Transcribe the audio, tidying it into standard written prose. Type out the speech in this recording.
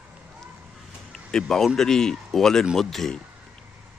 এই বাউন্ডারি ওয়ালের মধ্যে।